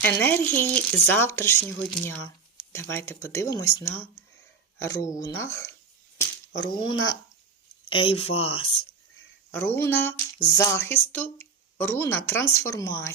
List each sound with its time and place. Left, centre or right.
0.0 s speech: centre
6.8 s speech: left
7.9 s speech: left
9.5 s speech: centre